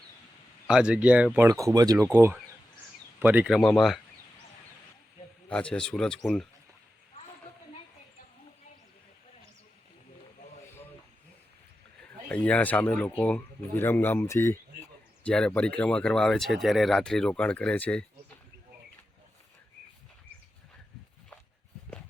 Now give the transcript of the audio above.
આ જગ્યાએ પણ ખૂબ જ લોકો પરિક્રમામાં. આ છે સૂરજકુંડ. અહીંયા સામે લોકો વિરમગામથી જ્યારે પરિક્રમા કરવા આવે છે ત્યારે રાત્રિ રોકાણ કરે છે.